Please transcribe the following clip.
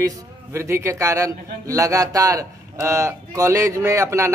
Fees वृद्धि के कारण लगातार कॉलेज में अपना।